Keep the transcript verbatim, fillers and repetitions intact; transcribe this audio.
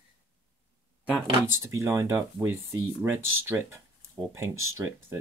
That needs to be lined up with the red strip or pink strip that